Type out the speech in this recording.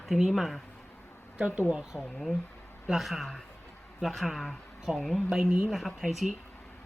ทีนี้มา เจ้าตัวของราคาของใบนี้นะครับไทชิ